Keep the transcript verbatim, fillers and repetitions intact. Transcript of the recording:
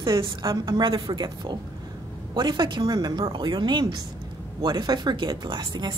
Is I'm, I'm rather forgetful. What if I can remember all your names? What if I forget the last thing I